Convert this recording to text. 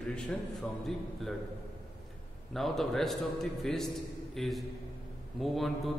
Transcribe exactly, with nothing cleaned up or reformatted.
Nutrition from the blood. Now the rest of the waste is move on to.